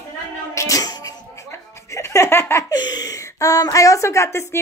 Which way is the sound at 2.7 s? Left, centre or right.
Left.